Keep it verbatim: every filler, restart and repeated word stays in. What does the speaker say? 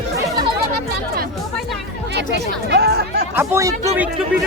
আপু, একটু একটু।